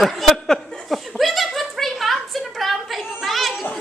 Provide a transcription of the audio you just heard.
We lived for 3 months in a brown paper bag.